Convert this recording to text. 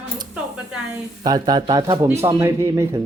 หนูตกกระจาย ตายตายตายถ้าผมซ่อมให้พี่ไม่ถึง